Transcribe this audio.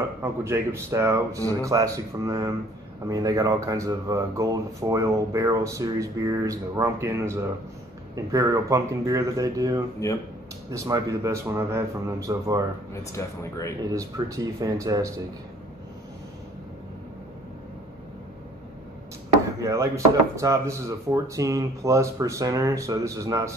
Uncle Jacob's Stout, which is a classic from them. I mean, they got all kinds of gold foil barrel series beers. The Rumpkin is a imperial pumpkin beer that they do. Yep. This might be the best one I've had from them so far. It's definitely great. It is pretty fantastic. Yeah, like we said up the top, this is a 14 plus percenter, so this is not